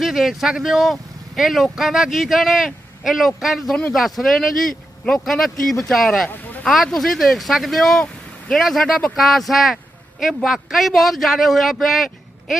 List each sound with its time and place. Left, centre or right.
0.0 s speech: centre
6.2 s a sound: left
6.7 s speech: centre